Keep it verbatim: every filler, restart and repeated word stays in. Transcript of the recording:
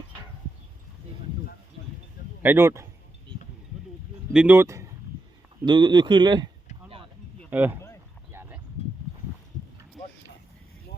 ไอ้ดูด ดินดูด ดูดูขึ้นเลย เออ อย่าเลย